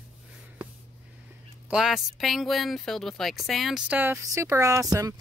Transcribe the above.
Glass penguin filled with like sand stuff. Super awesome.